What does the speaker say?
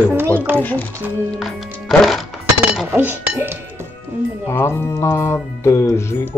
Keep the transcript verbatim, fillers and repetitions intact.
Подпишем. Как? Анна Д Ж.